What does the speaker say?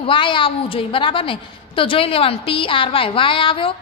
Y આવવું જોઈએ, બરાબર ને? તો જોઈ લેવાનું, TRY, Y આવ્યો.